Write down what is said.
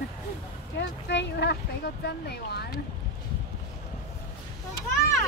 梗係飛啦，俾個真你玩。